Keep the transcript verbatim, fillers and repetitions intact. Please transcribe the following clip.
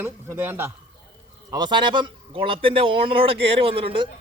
അത് കണ്ട, അവസാനം അപ്പം കുളത്തിന്റെ ഓണറോടെ കയറി വന്നിട്ടുണ്ട്.